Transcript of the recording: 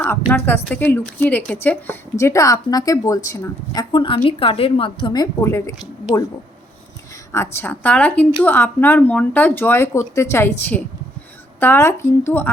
আপনার কাছ থেকে লুকিয়ে রেখেছে, যেটা আপনাকে বলছে না। এখন আমি কার্ডের মাধ্যমে বলবো। আচ্ছা, তারা কিন্তু আপনার মনটা জয় করতে চাইছে। তারা কিন্তু।